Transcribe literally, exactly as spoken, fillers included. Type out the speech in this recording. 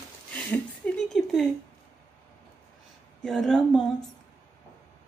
Seni gidi. Yaramaz.